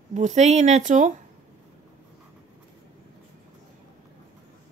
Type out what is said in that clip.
بثينة.